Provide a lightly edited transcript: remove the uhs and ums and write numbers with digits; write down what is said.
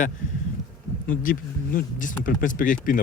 Ну, дійсно, в принципі, як піна.